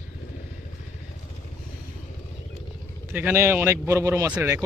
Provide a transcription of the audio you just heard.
তো এখানে অনেক বড় বড় মাছের রেকর্ড।